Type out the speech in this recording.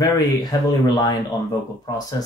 Very heavily reliant on vocal process.